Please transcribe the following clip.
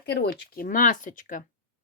Корочки, масочка.